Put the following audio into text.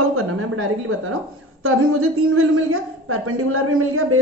करना, मैं डायरेक्टली बता रहा हूँ। तो अभी मुझे तीन वैल्यू मिल गया, परपेंडिकुलर भी मिल गया, बेस।